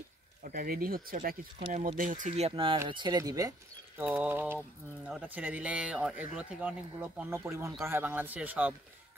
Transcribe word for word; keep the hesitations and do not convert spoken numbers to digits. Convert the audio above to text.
ওটা রেডি হচ্ছে, ওটা কিছুক্ষণের মধ্যেই হচ্ছে গিয়ে আপনার ছেড়ে দিবে। তো ওটা ছেড়ে দিলে এগুলো থেকে অনেকগুলো পণ্য পরিবহন করা হয় বাংলাদেশের সব।